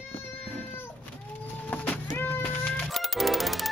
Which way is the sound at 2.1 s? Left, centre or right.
Left.